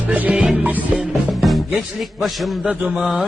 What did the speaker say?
Böceğim misin? Gençlik başımda duman.